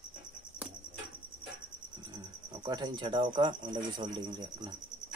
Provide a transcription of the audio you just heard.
ᱚᱠᱟᱴᱷᱮᱡ ᱤᱧ ᱪᱷᱟᱰᱟᱣ ᱟᱠᱟᱫ ᱚᱸᱰᱮ ᱜᱮ ᱥᱳᱞᱰᱤᱝ ᱨᱮᱭᱟᱜ ᱠᱟᱱᱟ।